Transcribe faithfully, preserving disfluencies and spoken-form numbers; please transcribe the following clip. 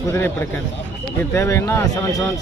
குதிரை படுக்கல். இது தேவைன்னா செவன் செவன்.